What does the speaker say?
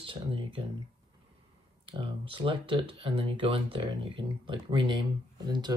And then you can select it, and then you go in there and you can like rename it into